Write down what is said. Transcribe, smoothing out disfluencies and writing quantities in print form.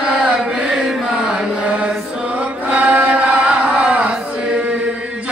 बिमल सुख राशि।